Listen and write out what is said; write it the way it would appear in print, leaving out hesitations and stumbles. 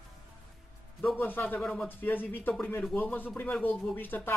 Douglas faz agora uma defesa, evita o primeiro gol, mas o primeiro gol de Boavista está